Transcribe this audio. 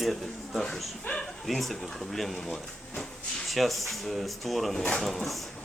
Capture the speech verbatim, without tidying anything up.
Також, в принципі, проблем немає. Зараз створений саме.